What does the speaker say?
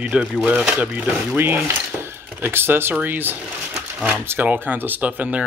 WWF, WWE accessories. It's got all kinds of stuff in there.